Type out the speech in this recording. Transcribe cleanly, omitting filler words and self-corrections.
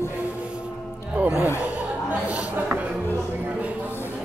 Oh man.